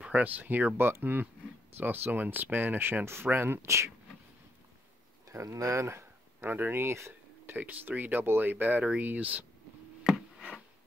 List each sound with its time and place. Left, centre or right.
0.1 s speech: right
0.7 s speech: right
3.6 s speech: right
5.3 s speech: right
6.4 s speech: right
7.4 s speech: right